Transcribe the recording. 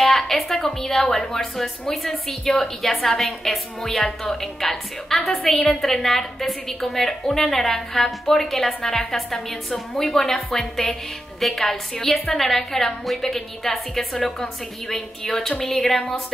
Esta comida o almuerzo es muy sencillo y ya saben, es muy alto en calcio. Antes de ir a entrenar decidí comer una naranja porque las naranjas también son muy buena fuente de calcio. Y esta naranja era muy pequeñita, así que solo conseguí 28 miligramos.